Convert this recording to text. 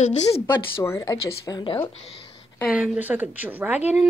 This is Bud's sword, I just found out. And there's like a dragon in